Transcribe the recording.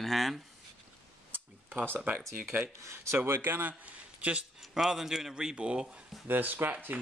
In hand. Pass that back to you, Kate. So we're gonna just, rather than doing a rebore, the scratching